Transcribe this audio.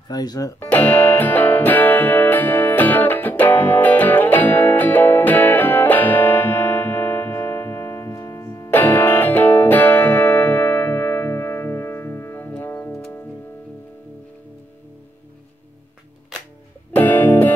Phaser.